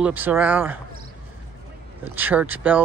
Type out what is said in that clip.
Tulips are out. The church bell.